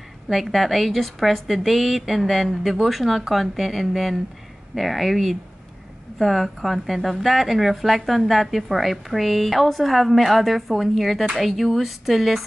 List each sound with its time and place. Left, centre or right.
0.3 s a woman's voice: centre